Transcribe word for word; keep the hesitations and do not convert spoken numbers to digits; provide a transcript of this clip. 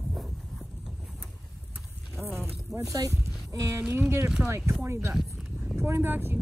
Um, website, and you can get it for like twenty bucks. twenty bucks, you